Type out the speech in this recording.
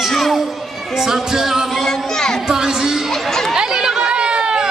Saint-Pierre avant Parisis. Allez Laurent!